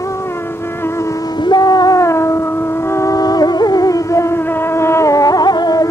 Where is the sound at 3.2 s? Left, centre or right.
Left.